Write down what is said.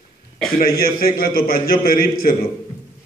Στην Αγία Θέκλα το παλιό περίπτερο.